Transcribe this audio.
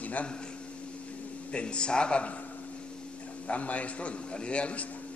Pensaba bien. Era un gran maestro y un gran idealista.